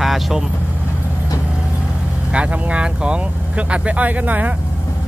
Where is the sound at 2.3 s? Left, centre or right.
Right.